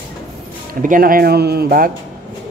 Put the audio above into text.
Nabigyan na kayo ng bag?